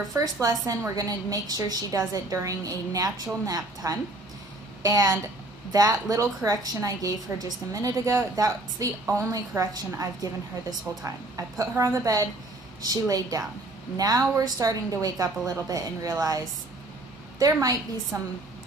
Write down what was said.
Her first lesson, we're going to make sure she does it during a natural nap time. And that little correction I gave her just a minute ago, that's the only correction I've given her this whole time. I put her on the bed, she laid down. Now we're starting to wake up a little bit and realize there might be some